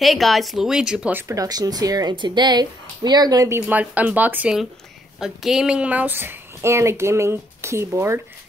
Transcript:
Hey guys, LuigiPlush Productions here, and today we are going to be unboxing a gaming mouse and a gaming keyboard.